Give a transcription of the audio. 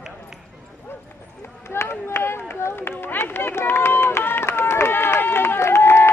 Go, Liv, go, Liv. That's it, girl!